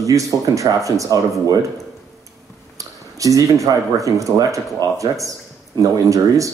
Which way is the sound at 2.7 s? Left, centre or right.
Right.